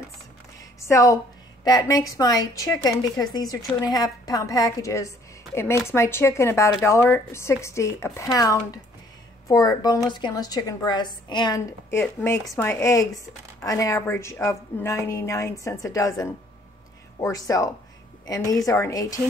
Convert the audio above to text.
So that makes my chicken, because these are 2.5 pound packages, it makes my chicken about $1.60 a pound for boneless, skinless chicken breasts, and it makes my eggs an average of 99 cents a dozen or so. And these are an 18